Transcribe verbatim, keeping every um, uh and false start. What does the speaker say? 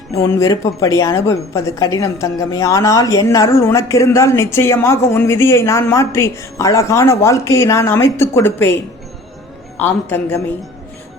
உன் விருப்பப்படி அனுபவிப்பது கடினம் தங்கமே. ஆனால் என் அருள் உனக்கிருந்தால் நிச்சயமாக உன் விதியை நான் மாற்றி அழகான வாழ்க்கையை நான் அமைத்துக் கொடுப்பேன். ஆம் தங்கமே.